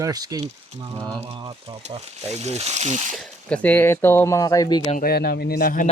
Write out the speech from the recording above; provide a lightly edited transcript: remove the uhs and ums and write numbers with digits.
Skink, mga tropa. Tiger skink. Kasi ito mga kaibigan, kaya namin hinahanap.